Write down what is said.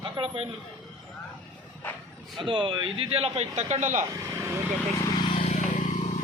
ಹಾಕೊಳ್ಳಪ್ಪ ಏನು ಅದು ಇದಿದೆಯಲ್ಲಪ್ಪ, ಈಗ ತಕೊಂಡಲ್ಲ.